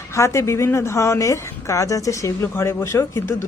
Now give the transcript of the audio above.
হাতে বিভিন্ন ধরনের কাজ আছে, সেগুলো ঘরে বসেও কিন্তু।